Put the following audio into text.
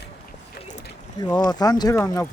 이거 단체로 왔나?